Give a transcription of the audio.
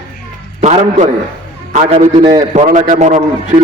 ধারণ করে আগামী দিনে পড়ালেখা মননশীল।